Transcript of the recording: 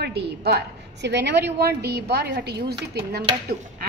D bar. See, whenever you want D bar, you have to use the pin number 2.